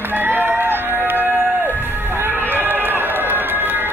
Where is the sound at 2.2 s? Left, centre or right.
Right.